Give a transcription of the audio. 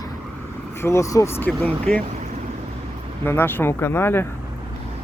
Філософські думки на нашому каналі.